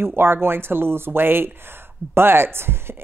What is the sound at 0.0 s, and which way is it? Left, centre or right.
A woman's voice, right.